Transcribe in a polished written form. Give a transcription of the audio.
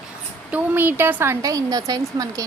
2 metres అంటే in the sense మనకి.